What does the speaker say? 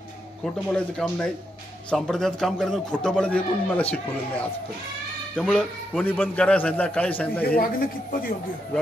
खोटं बोलायचं काम नाही. संप्रदायात काम करायचं, खोटं बोलायचं हे कोणी मला शिकवलं नाही आजपर्यंत. त्यामुळं कोणी बंद करायला सांगितलं, काय सांगितलं, हे वागणं कितपत योग्य?